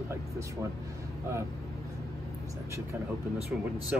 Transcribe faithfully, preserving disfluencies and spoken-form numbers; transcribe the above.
Like this one. Uh, I was actually kind of hoping this one wouldn't sell.